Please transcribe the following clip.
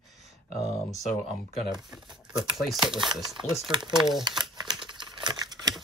So I'm gonna replace it with this blister pull.